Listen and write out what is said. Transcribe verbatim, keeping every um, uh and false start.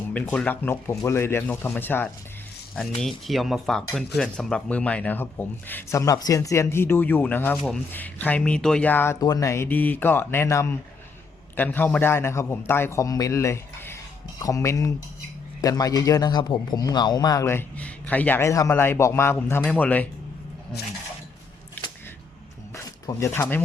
ผมเป็นคนรักนก ผมก็เลยเลี้ยงนกธรรมชาติ อันนี้ที่เอามาฝากเพื่อนๆสำหรับมือใหม่นะครับผมสำหรับเซียนๆที่ดูอยู่นะครับผมใครมีตัวยาตัวไหนดีก็แนะนำ กันเข้ามาได้นะครับผมใต้คอมเมนต์เลย คอมเมนต์ กันมาเยอะๆนะครับผมผมเหงามากเลย ใครอยากให้ทำอะไรบอกมาผมทำให้หมดเลย อืม ผมผมจะทำให้